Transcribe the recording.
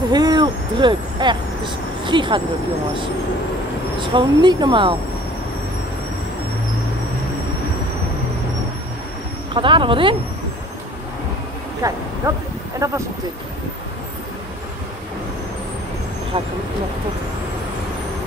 Heel druk, echt. Het is gigadruk, jongens. Het is gewoon niet normaal. Gaat aardig wat in. Kijk, dat was een tikje. Dan ga ik hem nog tot.